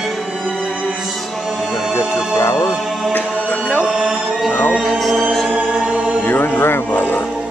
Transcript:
You gonna get your flower? Nope. No? You and grandmother.